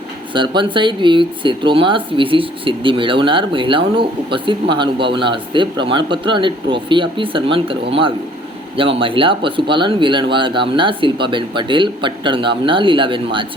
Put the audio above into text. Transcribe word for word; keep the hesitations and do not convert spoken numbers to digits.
સરપંચ સહિત વિવિધ ક્ષેત્રોમાં વિશિષ્ટ સિદ્ધિ મેળવનાર મહિલાઓનું ઉપસ્થિત મહાનુભાવોના હસ્તે પ્રમાણપત્ર અને ટ્રોફી આપી સન્માન કરવામાં આવ્યું, જેમાં મહિલા પશુપાલન વેલણવાડા ગામના શિલ્પાબેન પટેલ, પટ્ટણ ગામના લીલાબેન માછી.